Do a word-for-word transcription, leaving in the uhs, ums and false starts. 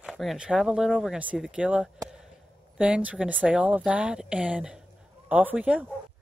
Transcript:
We're gonna travel a little. We're gonna see the Gila things. We're gonna say all of that, and off we go.